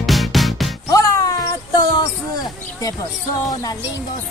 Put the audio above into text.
Hola a todos de personas lindos.